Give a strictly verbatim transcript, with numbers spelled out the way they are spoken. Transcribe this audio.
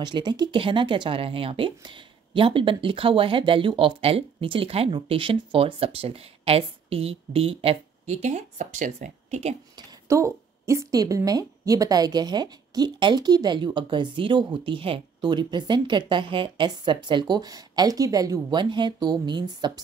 लेते हैं कि कहना क्या चाह रहा है। यहाँ पे यहाँ पे लिखा हुआ है value of L, नीचे लिखा है notation for subshell, S P D F, ये क्या है, सबशेल्स हैं, ठीक है। तो इस टेबल में ये बताया गया है कि एल की वैल्यू अगर ज़ीरो होती है तो रिप्रेजेंट करता है एस सबसेल को, एल की वैल्यू वन है तो मीन्स सब।